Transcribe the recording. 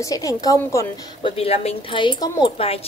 Sẽ thành công. Còn bởi vì là mình thấy có một vài.